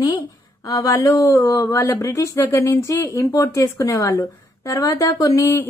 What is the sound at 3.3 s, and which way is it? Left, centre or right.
A woman's voice, left.